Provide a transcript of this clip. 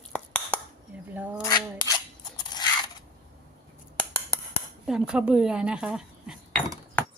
เรียบร้อย ตำข้าวเบือนะคะ